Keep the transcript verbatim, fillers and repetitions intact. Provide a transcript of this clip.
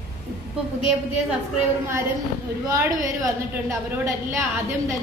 ഇപ്പോൾ പുതിയ പുതിയ സബ്സ്ക്രൈബർമാരും ഒരുപാട് പേര് വന്നിട്ടുണ്ട്. അവരോടെല്ലാം ആദ്യം തന്നെ.